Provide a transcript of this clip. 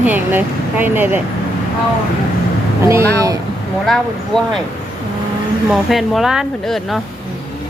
แห้งเลยใกล้ในเลย เอา อันนี้ หมอลาวเป็นผัวให้ หมอแพทย์โบราณเพิ่นเอิ้นเนาะ